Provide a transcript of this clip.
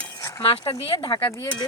মাছটা দিয়ে ঢাকা দিয়ে বেশ।